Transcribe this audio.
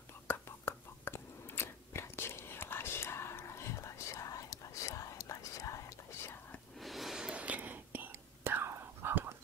Boca, boca, boca. Pra te relaxar, relaxar, relaxar, relaxar, relaxar. Então vamos.